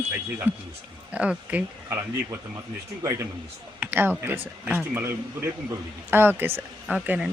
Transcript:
దయచేసి అర్థం చేసుకోండి. అలా అందిపోతే మాత్రం నెక్స్ట్ ఇంకో ఐటమ్ అందిస్తాం. Okay sir. Next మళ్ళీ రేపు ఇంకో video. Okay sir, ఓకేనండి.